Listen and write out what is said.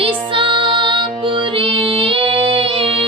Isapuri.